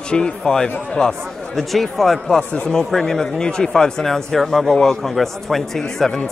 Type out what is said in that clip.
G5 Plus. The G5 Plus is the more premium of the new G5s announced here at Mobile World Congress 2017.